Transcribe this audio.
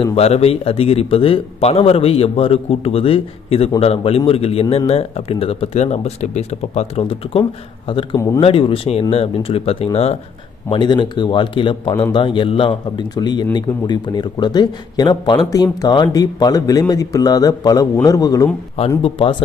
வரவை அதிகரிப்பது, பண வரவை எவ்வாறு கூட்டுவது, இதுக்கு உண்டான வழிமுறைகள் என்னென்ன அப்படின்றத பற்றி தான் நம்ம ஸ்டெப் பை ஸ்டெப்பாக பார்த்துட்டு வந்துட்டுருக்கோம். அதற்கு முன்னாடி ஒரு விஷயம் என்ன அப்படின்னு சொல்லி பார்த்தீங்கன்னா, மனிதனுக்கு வாழ்க்கையில் பணம் தான் எல்லாம் அப்படின்னு சொல்லி என்றைக்குமே முடிவு பண்ணிடக்கூடாது. ஏன்னா பணத்தையும் தாண்டி பல விலைமதிப்பில்லாத பல உணர்வுகளும் அன்பு பாச.